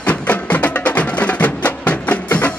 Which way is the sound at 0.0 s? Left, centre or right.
Left.